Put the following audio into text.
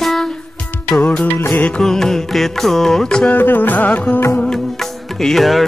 తోడు లేకుంటే తోచదు నాకు.